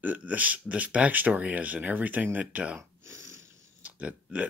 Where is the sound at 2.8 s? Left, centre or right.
Right.